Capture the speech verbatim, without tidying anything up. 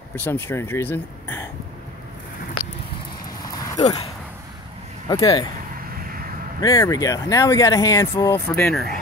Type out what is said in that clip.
For some strange reason. Ugh. Okay. There we go. Now we got a handful for dinner.